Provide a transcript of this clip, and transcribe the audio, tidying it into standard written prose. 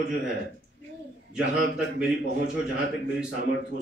जो है, जहाँ तक मेरी पहुँच हो, जहाँ तक मेरी सामर्थ्य हो।